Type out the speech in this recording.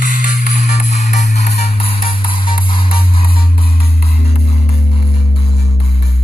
(no speech)